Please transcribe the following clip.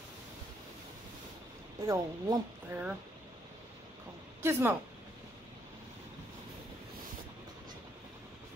Big old lump there. Called Gizmo.